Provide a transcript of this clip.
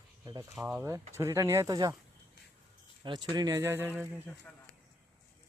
এটা খাওয়াবে। ছুরিটা নিয়ে আয় তো, যা, এটা ছুরি নিয়ে যা যা যা যা, যা।